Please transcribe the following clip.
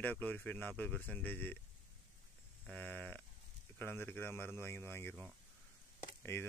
Glorified 40% கலந்துருக்கிற மருந்து வாங்கியிருக்கோம். இது.